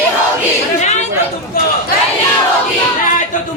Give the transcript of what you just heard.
न्याय तो तुमको। न्याय तो।